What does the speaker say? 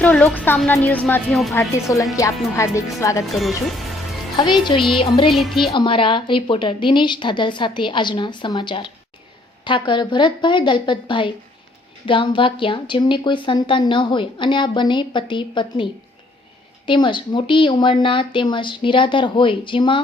મિત્રો, લોક સામના ન્યૂઝમાંથી હું ભારતી સોલંકી આપનું હાર્દિક સ્વાગત કરું છું. હવે જોઈએ અમરેલીથી અમારા રિપોર્ટર દિનેશ ધાધલ સાથે આજના સમાચાર. ઠાકર ભરતભાઈ દલપતભાઈ, ગામ વાકિયા, જેમને કોઈ સંતાન ન હોય અને આ બંને પતિ પત્ની તેમજ મોટી ઉંમરના તેમજ નિરાધાર હોય, જેમાં.